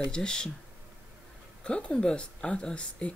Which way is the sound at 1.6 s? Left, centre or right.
Centre.